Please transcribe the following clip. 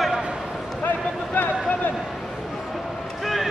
Take off the back, coming.